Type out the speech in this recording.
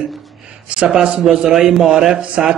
سپس وزرای معارف، صحت.